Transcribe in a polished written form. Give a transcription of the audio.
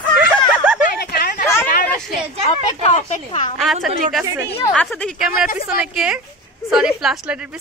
আচ্ছা ঠিক আছে। আচ্ছা দেখি ক্যামেরার পিছনে কে, সরি ফ্ল্যাশ লাইটের।